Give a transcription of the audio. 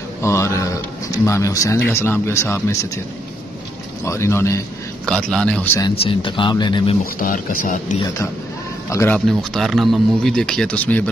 और इमाम हुसैन अलैहिस्सलाम के असहाब में से थे और इन्होंने कातलान हुसैन से इंतकाम लेने में मुख्तार का साथ दिया था। अगर आपने मुख्तारनामा मूवी देखी है तो उसमें।